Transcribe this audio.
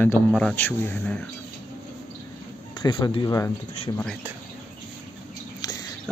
عندهم مرات شوية هنايا، تخيفه ديما عنده داكشي مريض.